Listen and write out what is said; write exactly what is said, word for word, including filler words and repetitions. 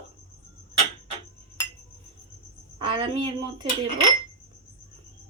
আর আমি এর মধ্যে দেব।